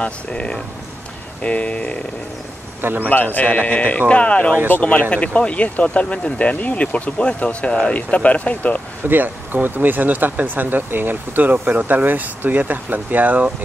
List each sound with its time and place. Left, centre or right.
0.0 s speech: left
2.8 s a man's voice: right
3.1 s speech: left
9.0 s speech: right